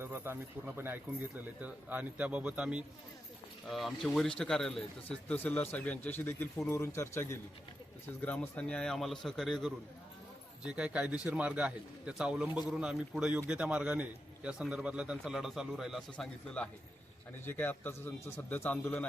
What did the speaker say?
संदर्भात आम्ही पूर्णपणे ऐकून घेतलेलं आहे आणि त्याबाबत आम्ही आमचे वरिष्ठ कार्यालय तसेच तहसीलदार साहेब यांच्याशी देखील फोनवरून चर्चा केली. तसेच ग्रामस्थांनी आम्हाला सहकार्य करून जे काही कायदेशीर मार्ग आहेत त्याचा अवलंब करून आम्ही पुढे योग्य त्या मार्गाने या संदर्भातला त्यांचा लढा चालू राहील असं सांगितलेलं आहे. आणि जे काही आत्ताचं त्यांचं सध्याचं आंदोलन आहे.